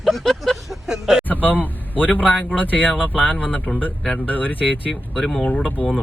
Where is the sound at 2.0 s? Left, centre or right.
Left.